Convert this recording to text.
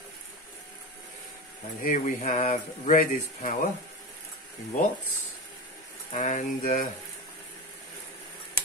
And here we have red is power in watts, and